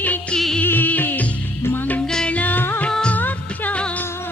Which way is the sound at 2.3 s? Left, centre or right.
Left.